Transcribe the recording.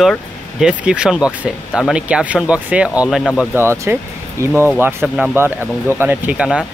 Description বক্সে, তার মানে ক্যাপশন বক্সে অনলাইন নাম্বার দেওয়া আছে, imo, WhatsApp number এবং দোকানের ঠিকানা।